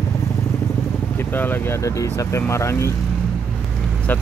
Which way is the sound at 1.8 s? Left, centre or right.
Left.